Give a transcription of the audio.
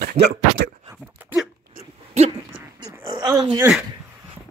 No.